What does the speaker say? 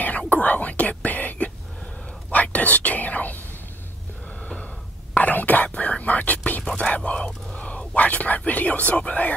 Channel grow and get big like this channel. I don't got very much people that will watch my videos over there.